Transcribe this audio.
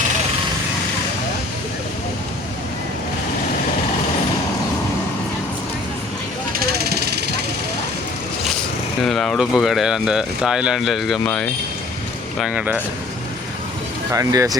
இதில் உடுப்பு கடை, அந்த தாய்லாந்தில் இருக்கிற மாதிரி கடை. கண்டியாக.